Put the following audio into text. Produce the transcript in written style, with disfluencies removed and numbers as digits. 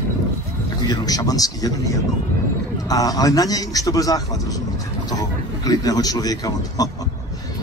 Takový jenom šamanský, jemný jako. Ale na něj už to byl záchvat, rozumíte, na toho klidného člověka. On.